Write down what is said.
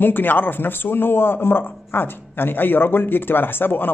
ممكن يعرف نفسه ان هو امرأة عادي، يعني اي رجل يكتب على حسابه أنا.